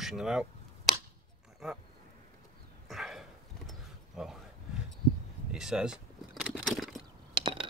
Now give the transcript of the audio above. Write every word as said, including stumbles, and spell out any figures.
Pushing them out like that. Well, he says.